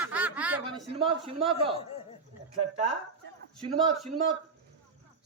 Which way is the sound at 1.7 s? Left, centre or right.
Centre.